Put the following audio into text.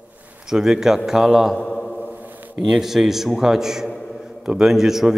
Człowieka kala i nie chce jej słuchać, to będzie człowiek.